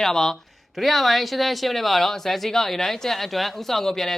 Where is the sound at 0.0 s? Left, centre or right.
Centre.